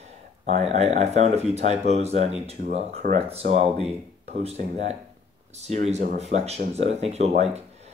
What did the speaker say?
I found a few typos that I need to correct, so I'll be posting that series of reflections that I think you'll like.